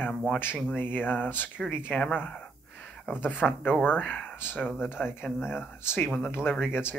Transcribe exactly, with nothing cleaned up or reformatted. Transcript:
I'm watching the uh, security camera of the front door so that I can uh, see when the delivery gets here.